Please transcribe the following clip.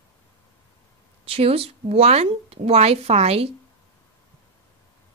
Choose one Wi-Fi.